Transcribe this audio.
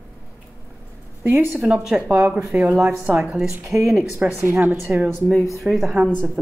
The use of an object biography or life cycle is key in expressing how materials move through the hands of the